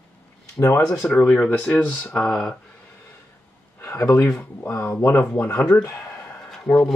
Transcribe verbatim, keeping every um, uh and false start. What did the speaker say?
Now, as I said earlier, this is, uh, I believe, uh, one of one hundred World